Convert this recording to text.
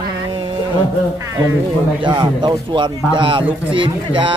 เต้าหู้จ้า เต้าส่วนจ้า ลูกชิ้นจ้